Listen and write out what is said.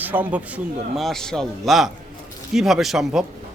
সম্ভব সুন্দর, মাশাআল্লাহ, কিভাবে সম্ভব?